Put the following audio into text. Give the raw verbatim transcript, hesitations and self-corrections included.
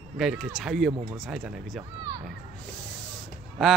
그러니까 이렇게 자유의 몸으로 살잖아요. 그죠? 예. 아.